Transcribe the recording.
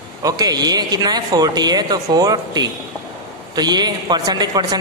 Okay, ये कितना है 40 है, तो 40, तो ये परसेंटेज।